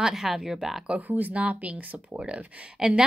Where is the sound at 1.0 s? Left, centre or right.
Right.